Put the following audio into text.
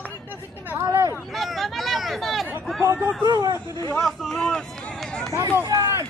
Let the ball go through, Anthony. Hustle, Lewis. Come on.